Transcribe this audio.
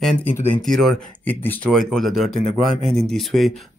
And into the interior it destroyed all the dirt and the grime, and in this way